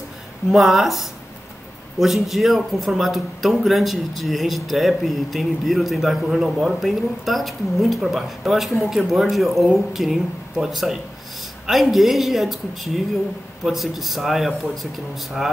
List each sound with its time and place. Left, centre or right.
0.5 s speech: centre